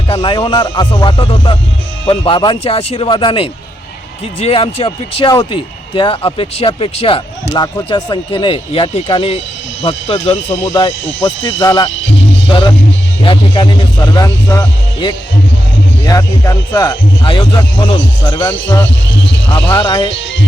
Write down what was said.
का नाही होणार असं वाटत होतं, पण बाबांच्या आशीर्वादाने की जी आमची अपेक्षा होती त्या अपेक्षापेक्षा लाखोच्या संख्येने या ठिकाणी भक्त जनसमुदाय उपस्थित झाला. तर या ठिकाणी मी सर्वांचं एक या ठिकाणचा आयोजक म्हणून सर्वांचं आभार आहे.